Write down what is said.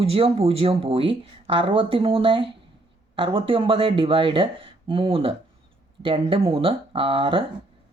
0 0 പോയി. 63 69 ഡിവൈഡ് 3, 2 3 6.